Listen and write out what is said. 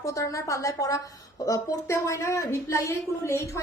প্রতারণার পাল্লায় পড়তে হয় না, রিপ্লাইয়ে কোনো লেট হয়।